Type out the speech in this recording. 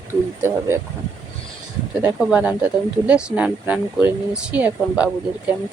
তুলতে হবে এখন। তো দেখো বাদাম টাদাম তুলে স্নান টান করে নিয়েছি। এখন বাবুদেরকে আমি।